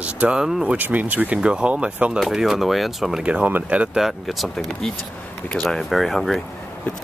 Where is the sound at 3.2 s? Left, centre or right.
Right.